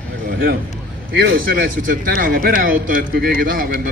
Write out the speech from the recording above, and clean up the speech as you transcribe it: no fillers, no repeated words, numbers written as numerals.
Väga hea. Ilus selles suhtes, et tänava pereauto, et kui keegi tahab endale.